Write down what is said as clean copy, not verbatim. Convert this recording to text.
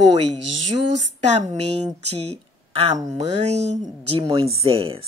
Foi justamente a mãe de Moisés.